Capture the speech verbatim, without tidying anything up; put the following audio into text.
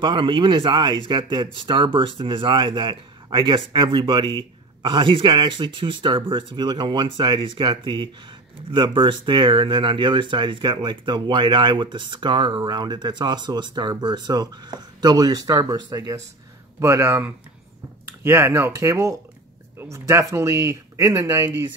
About him, even his eye, he's got that starburst in his eye that I guess everybody, uh, he's got actually two starbursts. If you look on one side, he's got the, the burst there, and then on the other side, he's got like the white eye with the scar around it. That's also a starburst. So double your starburst, I guess. But, um, yeah, no, Cable, definitely in the nineties.